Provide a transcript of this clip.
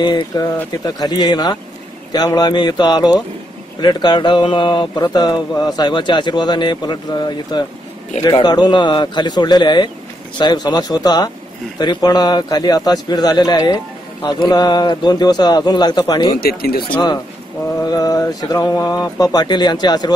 एक तिथं खाली येईना, त्यामुळे आम्ही इथं आलो. प्लेट काढून परत साहेबाच्या आशीर्वादाने परत इथं प्लेट काढून खाली सोडलेले आहे. साहेब समक्ष होता तरी पण खाली आता स्पीड झालेले आहे. अजून 2 दिवस अजून लागतं पाणी. 2 ते 3 दिवस. सिद्धरामप्पा पाटील यांचे आशीर्वाद.